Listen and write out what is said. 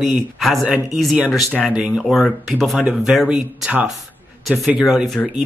Has an easy understanding, or people find it very tough to figure out if you're eating.